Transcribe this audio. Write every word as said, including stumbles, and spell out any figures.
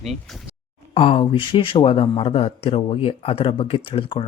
ಆ ವಿಶೇಷವಾದ ಮರದ ಹತ್ತಿರ ಹೋಗಿ ಅದರ ಬಗ್ಗೆ ತಿಳಿದುಕೊಳ್ಳೋಣ.